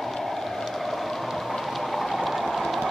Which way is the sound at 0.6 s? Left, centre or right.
Centre.